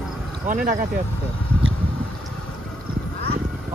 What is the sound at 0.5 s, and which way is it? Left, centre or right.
Speech, right.